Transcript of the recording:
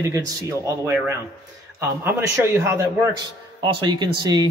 A good seal all the way around. I'm going to show you how that works. Also, you can see